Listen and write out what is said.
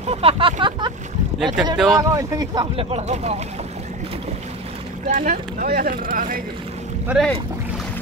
देख सकते हो। अरे।